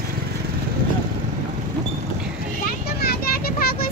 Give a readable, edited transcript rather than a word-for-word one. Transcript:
तुम आगे आगे भागो।